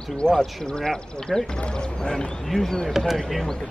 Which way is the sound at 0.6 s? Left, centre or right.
Centre.